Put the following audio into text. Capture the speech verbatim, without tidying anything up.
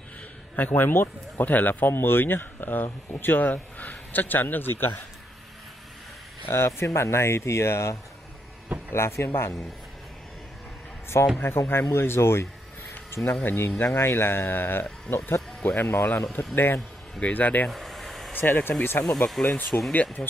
hai không hai mốt, có thể là form mới nhá, à, cũng chưa chắc chắn được gì cả. À, phiên bản này thì à, là phiên bản form hai không hai không rồi. Chúng ta có thể nhìn ra ngay là nội thất của em nó là nội thất đen, ghế da đen. Xe được trang bị sẵn một bậc lên xuống điện theo.